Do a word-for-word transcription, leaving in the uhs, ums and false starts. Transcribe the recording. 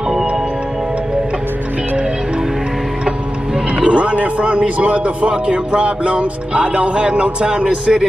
Running from these motherfucking problems. I don't have no time to sit.